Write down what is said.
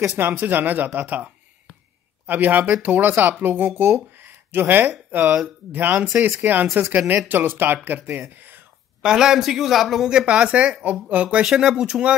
किस नाम से जाना जाता था? अब यहाँ पे थोड़ा सा आप लोगों को जो है ध्यान से इसके आंसर्स करने हैं। चलो स्टार्ट करते हैं। पहला एमसीक्यूज आप लोगों के पास है और क्वेश्चन मैं पूछूंगा।